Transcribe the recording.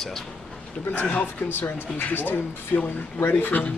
Successful. There have been some health concerns, but is this team feeling ready, feeling